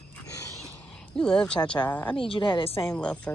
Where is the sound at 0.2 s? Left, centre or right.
Centre.